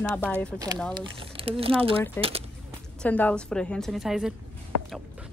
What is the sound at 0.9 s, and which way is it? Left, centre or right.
Speech, centre.